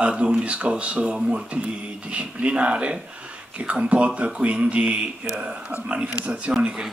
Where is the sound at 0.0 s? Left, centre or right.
Right.